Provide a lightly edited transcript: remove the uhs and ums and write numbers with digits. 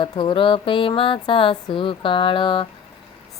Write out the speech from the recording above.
थोर प्रेमाचा सुकाळ.